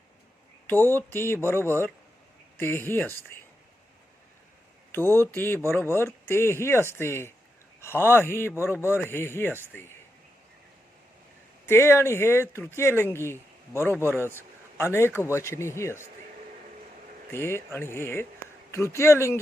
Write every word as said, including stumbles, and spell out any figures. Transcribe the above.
तो ती बरोबर तेही असते. तो ती बरोबर तेही असते. हा ही बरोबर हेही असते. ते आणि हे तृतीय लिंगी बरोबरच अनेक वचनीही असते. ते आणि हे तृतीय लिंगी.